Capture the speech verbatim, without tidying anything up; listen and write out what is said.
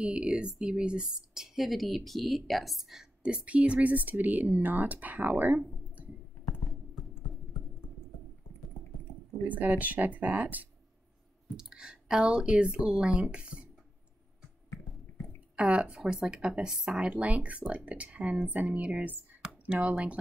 Is the resistivity P. Yes, this P is resistivity, not power. Always gotta check that. L is length, uh, of course, like of a side length, so like the ten centimeters, you know, a length.